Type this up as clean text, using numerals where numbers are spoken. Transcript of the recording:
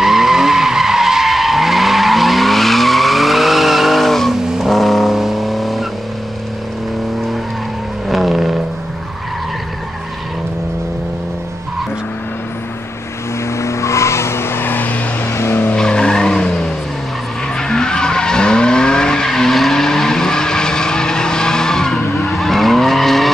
(no speech)